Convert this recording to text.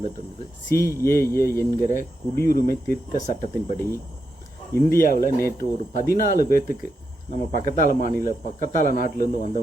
இருந்தது. CAA என்கிற குடியுரிமை திருத்த சட்டத்தின்படி இந்தியாவில் நேற்று ஒரு 14 பேர்த்துக்கு நம்ம பக்கத்தால நாட்டிலேருந்து.